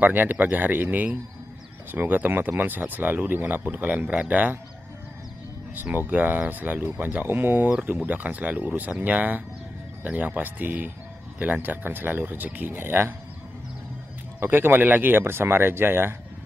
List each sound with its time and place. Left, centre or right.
0.0 s speech: right
5.8 s speech: right
14.4 s speech: right